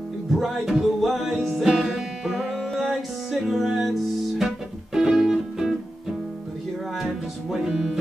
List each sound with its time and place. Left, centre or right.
0.3 s music: centre
2.7 s music: centre